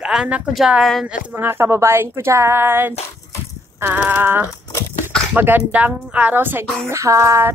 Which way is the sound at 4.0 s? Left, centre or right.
Right.